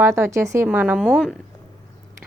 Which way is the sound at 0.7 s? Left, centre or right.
Right.